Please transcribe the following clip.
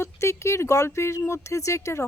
প্রত্যেকের গল্পের মধ্যে যে একটা।